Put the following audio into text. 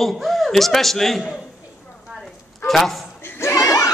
Especially Kath.